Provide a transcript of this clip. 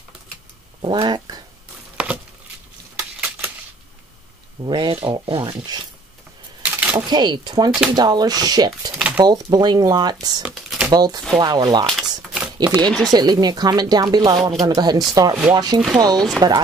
Black, red, or orange. Okay, $20 shipped. Both bling lots, both flower lots. If you're interested, leave me a comment down below. I'm going to go ahead and start washing clothes, but I